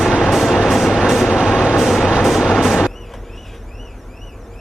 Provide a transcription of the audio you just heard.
(no speech)